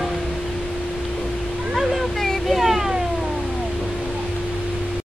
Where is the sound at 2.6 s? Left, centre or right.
Centre.